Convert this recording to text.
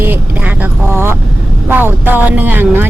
ดาก็ขอเว้าต่อเนื่องเนาะ